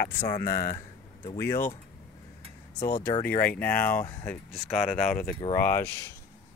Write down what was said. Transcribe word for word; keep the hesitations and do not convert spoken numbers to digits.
On the, the wheel. It's a little dirty right now. I just got it out of the garage.